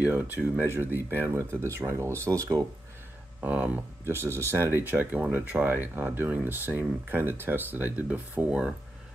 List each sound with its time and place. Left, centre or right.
0.0 s speech: centre; by 2.6 s right
3.3 s speech: centre